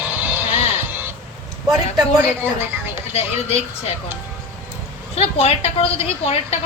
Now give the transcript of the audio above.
হ্যাঁ। পরেরটা, পরেরটা। এটা দেখছে এখন। শোনা, পরেরটা করো তো দেখি, পরেরটা।